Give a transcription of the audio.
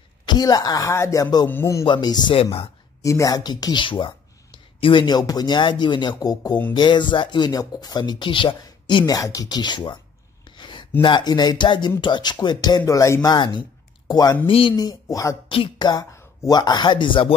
Kila ahadi ambayo Mungu ameisema imehakikishwa, iwe ni ya uponyaji, iwe ni ya kuongeza, iwe ni ya kufanikisha, imehakikishwa. Na inahitaji mtu achukue tendo la imani kuamini uhakika wa ahadi za Bwana.